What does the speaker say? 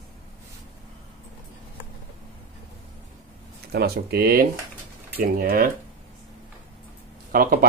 Kita masukin pinnya. Kalau ke